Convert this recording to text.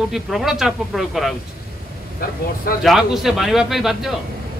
କୋଉଠି ପ୍ରବଳ ଚାପ ପ୍ରୟୋଗ କରାଯାଉଛି, ଯାହାକୁ ସେ ମାନିବା ପାଇଁ ବାଧ୍ୟ।